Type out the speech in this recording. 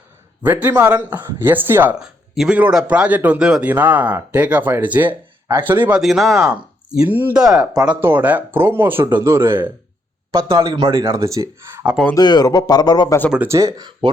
Vetrimaaran, STR இவங்களோட project வந்து பார்த்திங்கன்னா டேக் ஆஃப் ஆகிடுச்சு. ஆக்சுவலி பார்த்தீங்கன்னா இந்த படத்தோட ப்ரோமோ ஷூட் வந்து ஒரு 10 நாளைக்கு முன்னாடி நடந்துச்சு. அப்போ வந்து ரொம்ப பரபரப்பாக பேசப்பட்டுச்சு. ஒரு